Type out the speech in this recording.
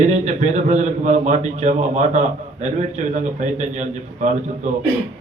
ఏదైతే పేద ప్రజలకు మనం మాట ఇచ్చామో ఆ మాట నెరవేర్చే విధంగా ప్రయత్నం చేయాలని చెప్పి ఒక ఆలోచనతో.